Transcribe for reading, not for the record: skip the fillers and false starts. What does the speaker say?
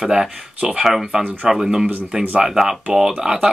For their sort of home fans and travelling numbers and things like that. But that